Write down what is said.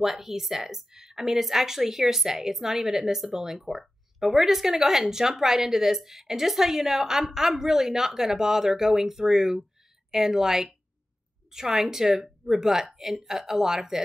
What he says. I mean, it's actually hearsay. It's not even admissible in court. But we're just going to go ahead and jump right into this. And just so you know, I'm really not going to bother going through and like trying to rebut a lot of this.